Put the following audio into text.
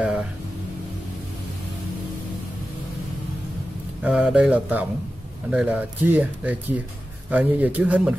Đây là tổng, đây là chia, đây là chia. Như vậy trước hết mình.